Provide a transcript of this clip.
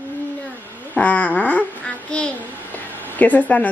No. Ah. ¿A qué? ¿Qué es esta?